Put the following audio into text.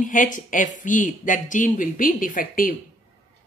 HFE, that gene will be defective.